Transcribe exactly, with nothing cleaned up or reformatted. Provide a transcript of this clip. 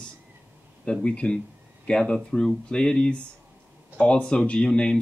That we can gather through Pleiades, also geonames.